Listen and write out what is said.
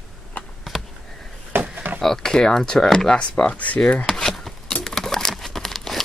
Okay, on to our last box here.